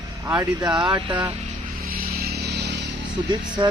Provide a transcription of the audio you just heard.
ಆಡಿದ ಆಟ, ಸುದೀಪ್ ಸರ್.